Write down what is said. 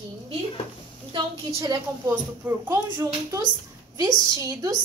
Kimbi. Então, o kit ele é composto por conjuntos, vestidos.